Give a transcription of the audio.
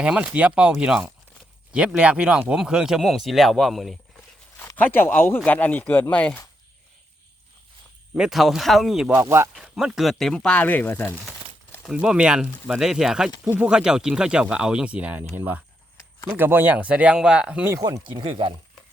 ให้มันเสียเป้าพี่น้อง เจ็บแหลกพี่น้องผมเครื่องชั่วโมงสิแล้วบ่มื้อนี้ เขาเจ้าเอาคือกันอันนี้เกิดไหม เม็ดเถาเผามีบอกว่า มันเกิดเต็มป่าเลยว่าซั่น มันบ่แม่นบัดได้แท้เขาผู้เขาเจ้ากินเขาเจ้าก็เอาจังซี่นะนี่เห็นบ่ มันก็บ่หยังแสดงว่ามีคนกินคือกัน